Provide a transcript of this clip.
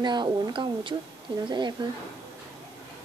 Uốn cong một chút thì nó sẽ đẹp hơn.